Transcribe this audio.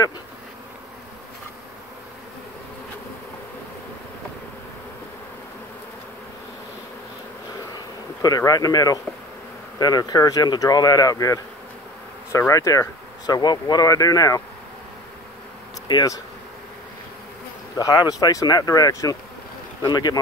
Put it right in the middle. That'll encourage them to draw that out good. So right there. So what do I do now is the hive is facing that direction. Let me get my